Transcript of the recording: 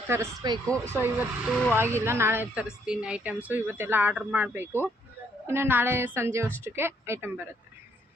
ತರಿಸ್ಬೇಕು. So ಇವತ್ತು ಆಗಿಲ್ಲ, ನಾಳೆ ತರಿಸ್ತೀನಿ ಐಟಮ್ಸು. ಇವತ್ತೆಲ್ಲ ಆರ್ಡ್ರ್ ಮಾಡಬೇಕು. ಇನ್ನು ನಾಳೆ ಸಂಜೆ ಅಷ್ಟಕ್ಕೆ ಐಟಮ್ ಬರುತ್ತೆ.